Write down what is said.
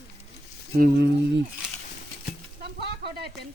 อืม สัมพ่อเขาได้เป็น